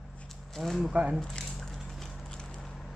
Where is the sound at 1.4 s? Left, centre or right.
Centre.